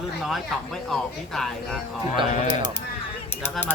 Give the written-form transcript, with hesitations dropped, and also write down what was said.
รุ่นน้อยต่องไม่ออกพี่ตายนะอ๋อ ต่องไม่ออก แล้วก็มา